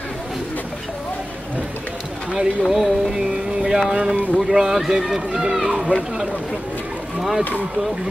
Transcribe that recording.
Hari Om गजाननं भूतगणासेवितकपितं।